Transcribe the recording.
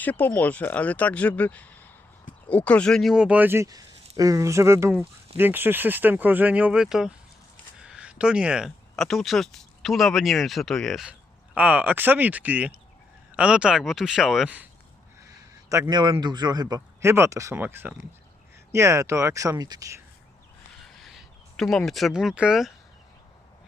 Się pomoże, ale tak, żeby ukorzeniło bardziej, żeby był większy system korzeniowy, to nie. A tu co, tu nawet nie wiem, co to jest. A, aksamitki. A no tak, bo tu siałem. Tak miałem dużo chyba. Chyba to są aksamitki. Nie, to aksamitki. Tu mamy cebulkę.